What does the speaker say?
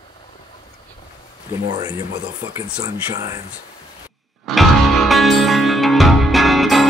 Good morning, you motherfucking sunshines.